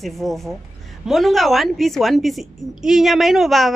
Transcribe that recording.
Vhovho. Monunga one piece, one piece. Iyi nyama inovava.